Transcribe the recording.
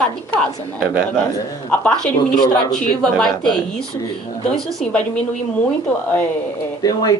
De casa, né? É verdade. A parte administrativa vai ter isso. Então, isso sim, vai diminuir muito. Tem uma.